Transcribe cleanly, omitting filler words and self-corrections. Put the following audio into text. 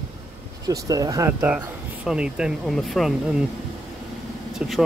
It's just that it had that funny dent on the front, and to try